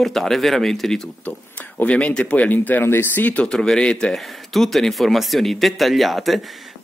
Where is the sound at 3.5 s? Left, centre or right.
Centre.